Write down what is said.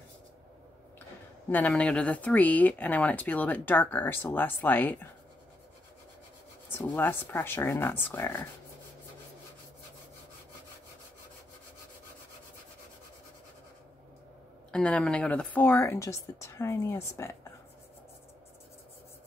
And then I'm going to go to the 3, and I want it to be a little bit darker, so less light. So less pressure in that square. And then I'm going to go to the 4 and just the tiniest bit.